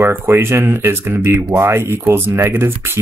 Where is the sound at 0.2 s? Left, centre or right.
Right.